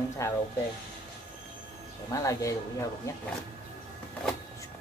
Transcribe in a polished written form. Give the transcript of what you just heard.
Xào là ok. Rồi má lao dây đủ dao đục nhắc lại.